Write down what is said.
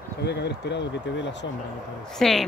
Había que haber esperado que te dé la sombra, me parece. Sí.